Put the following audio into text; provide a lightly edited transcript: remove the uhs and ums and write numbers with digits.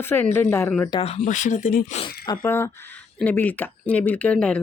Front ഉണ്ടായിരുന്നു കേട്ടോ ഭക്ഷണത്തിന്. അപ്പോൾ നബീൽക്ക ഉണ്ടായിരുന്നു.